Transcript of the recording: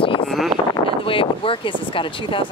And the way it would work is it's got a 2,000